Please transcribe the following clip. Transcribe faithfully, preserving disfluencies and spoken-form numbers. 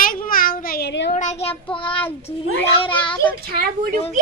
बाइकमा आउँदाखेरि एउटा क्या पगला झुरी लागेर आएको।